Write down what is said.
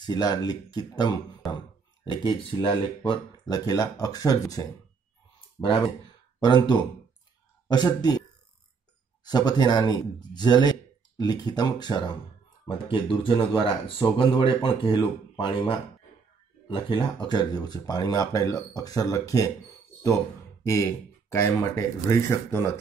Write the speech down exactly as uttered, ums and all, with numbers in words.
શિલાલિખિતમ એટલે કે શિલાલેખ પર લખેલા અક્ષર છે, બરાબર. પરંતુ અસત્ય શપથેનાની જલે લિખિતમ અક્ષરમ, મતલબ કે દુર્જનો દ્વારા સોગંદ વડે પણ કહેલું પાણીમાં લખેલા અક્ષર જેવું છે. પાણીમાં આપણે અક્ષર લખીએ તો એ કાયમ માટે રહી શકતો નથી.